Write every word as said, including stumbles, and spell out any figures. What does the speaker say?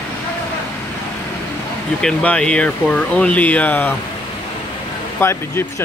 You can buy here for only uh, five Egyptian.